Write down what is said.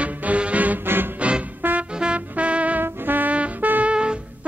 (no speech)